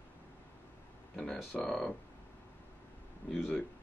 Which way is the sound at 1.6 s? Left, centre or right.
Centre.